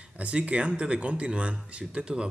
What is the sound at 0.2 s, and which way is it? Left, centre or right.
Speech, right.